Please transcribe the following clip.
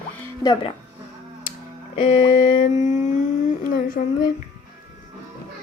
Dobra. No już wam mówię.